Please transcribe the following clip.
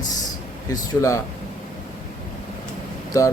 Fistula, তার।